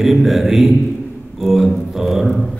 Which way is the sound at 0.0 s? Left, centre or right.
Centre.